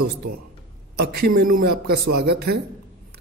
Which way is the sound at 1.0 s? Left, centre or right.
Right.